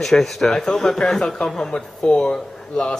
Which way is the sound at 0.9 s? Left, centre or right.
Centre.